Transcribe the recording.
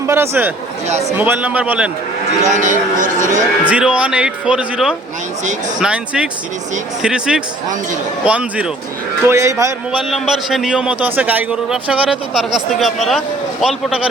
Number আছে? জি আছে। Mobile number বলেন। 01840 01840 96 96 36 36 10। 10। তো এই ভাইয়ের মোবাইল নাম্বার, সে নিয়মিত আছে গাই গরুর ব্যবসা করে, তো তার কাছ থেকে আপনারা অল্প টাকার।